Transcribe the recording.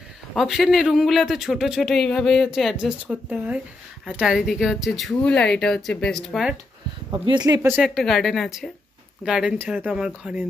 Option নেই, রুমগুলো এত ছোটো ছোটো, এইভাবেই হচ্ছে অ্যাডজাস্ট করতে হয়। আর চারিদিকে হচ্ছে ঝুল, আর এটা হচ্ছে best part. Obviously এপাশে একটা গার্ডেন আছে, গার্ডেন ছাড়া তো আমার ঘরে।